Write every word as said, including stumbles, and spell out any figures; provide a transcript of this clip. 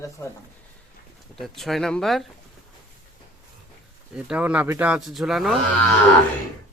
এটা ছয় নাম্বার। এটা ছয় নাম্বার, এটাও নাভিটা আছে ঝুলানো।